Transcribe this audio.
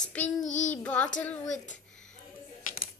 Spin ye bottle with.